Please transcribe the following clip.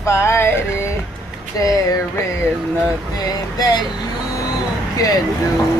Fight it. There is nothing that you can do.